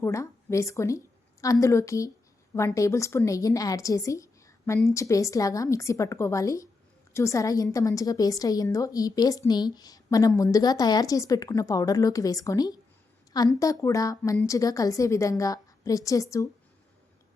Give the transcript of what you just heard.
కూడా వేసుకొని అందులోకి 1 టేబుల్ స్పూన్ నెయ్యిని యాడ్ చేసి మంచి పేస్ట్ లాగా మిక్సీ పట్టుకోవాలి. చూసారా ఎంత మంచిగా పేస్ట్ అయ్యిందో. ఈ పేస్ట్ని మనం ముందుగా తయారు చేసి పెట్టుకున్న పౌడర్లోకి వేసుకొని అంతా కూడా మంచిగా కలిసే విధంగా ప్రెస్ చేస్తూ.